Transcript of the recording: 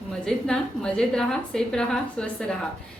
मजेत ना? मजेत राहा, सेफ राहा, स्वस्थ राहा.